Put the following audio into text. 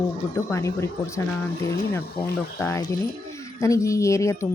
ಹೋಗ್ಬಿಟ್ಟು ಪಾನಿಪುರಿ ಕೊಡ್ಸೋಣ ಅಂತೇಳಿ ನಡ್ಕೊಂಡು ಹೋಗ್ತಾ ಇದ್ದೀನಿ. ನನಗೆ ಈ ಏರಿಯಾ ತುಂಬ.